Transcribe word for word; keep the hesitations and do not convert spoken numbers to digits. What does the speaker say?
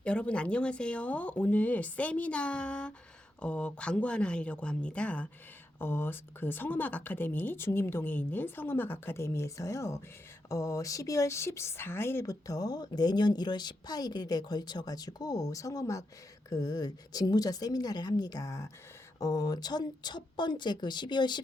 여러분 안녕하세요. 오늘 세미나 어, 광고 하나 하려고 합니다. 어, 그 성음악 아카데미, 중림동에 있는 성음악 아카데미에서요. 어, 십이월 십사일부터 내년 일월 십팔일에 걸쳐 가지고 성음악 그 직무자 세미나를 합니다. 어, 첫, 첫 번째 그 십이월